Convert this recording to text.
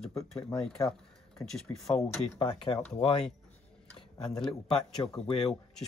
The booklet maker can just be folded back out the way, and the little back jogger wheel just